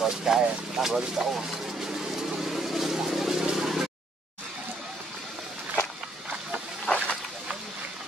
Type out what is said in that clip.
កែតាមរយវីដេអូ។